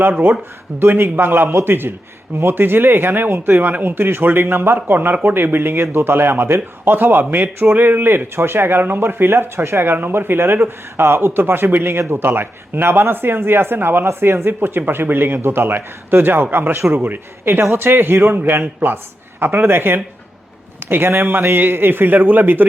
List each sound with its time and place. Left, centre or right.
0.0 s speech: right
0.8 s speech: right
6.1 s speech: right